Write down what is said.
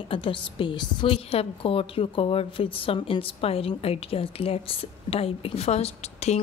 other space. We have got you covered with some inspiring ideas. Let's dive in. First thing